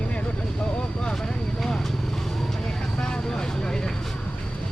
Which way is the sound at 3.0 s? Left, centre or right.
Centre.